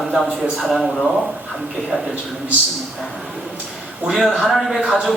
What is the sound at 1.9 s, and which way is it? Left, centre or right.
Speech, centre.